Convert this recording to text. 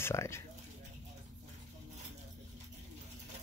Side.